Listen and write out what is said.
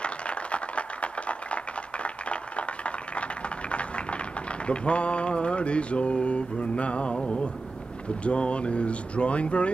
The party's over now. The dawn is drawing very